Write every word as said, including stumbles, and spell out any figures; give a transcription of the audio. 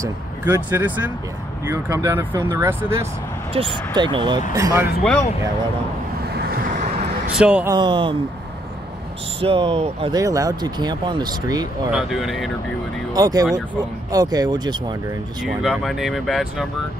Good citizen? Yeah. You gonna come down and film the rest of this? Just taking a look. Might as well. Yeah, right on. So, um, so are they allowed to camp on the street? Or I'm not doing an interview with you on okay, well, your phone. Okay, well, just wondering. Just wondering. you got my name and badge number?